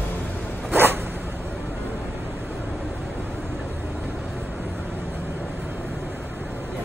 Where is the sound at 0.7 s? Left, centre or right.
Right.